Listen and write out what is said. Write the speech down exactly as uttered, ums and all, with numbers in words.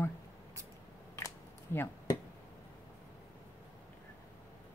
Yeah.